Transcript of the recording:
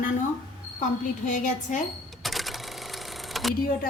বানানো কমপ্লিট হয়ে গেছে। ভিডিওটা।